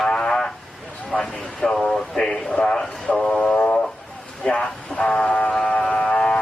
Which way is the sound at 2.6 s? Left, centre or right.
Left.